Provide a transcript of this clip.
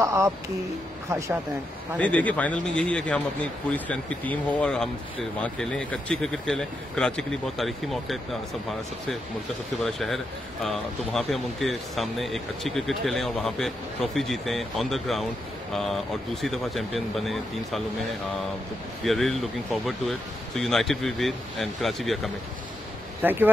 आपकी ख्वाहिशात हैं? नहीं, देखिए, फाइनल में यही है कि हम अपनी पूरी स्ट्रेंथ की टीम हो और हम वहाँ खेलें, एक अच्छी क्रिकेट खेलें। कराची के लिए बहुत तारीखी मौका है, इतना सब हमारा सबसे मुल्क का सबसे बड़ा शहर है, तो वहाँ पे हम उनके सामने एक अच्छी क्रिकेट खेलें और वहाँ पे ट्रॉफी जीतें on the ground और दूसरी दफ़ा चैंपियन बने 3 सालों में। तो we are really looking forward to it. So united we win and Karachi we are coming. Thank you.